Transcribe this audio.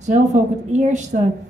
Zelf ook het eerste.